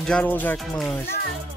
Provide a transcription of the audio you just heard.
Pancar olacakmış.